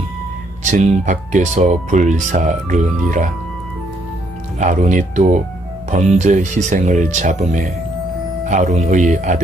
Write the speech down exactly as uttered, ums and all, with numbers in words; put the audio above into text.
진 밖에서 불사르니라. 아론이 또 번제 희생을 잡음에 아론의 아들.